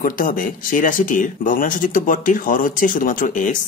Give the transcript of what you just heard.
করতে হবে সেই রাশিটির ভগ্নাংশযুক্ত পদটির হর হচ্ছে শুধুমাত্র এক্স।